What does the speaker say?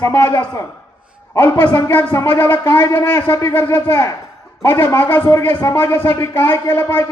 समाज असं अल्पसंख्याक समाजाला काय देणं यासाठी गरजेचं आहे. माझ्या मागासवर्गीय समाजासाठी काय केलं पाहिजे?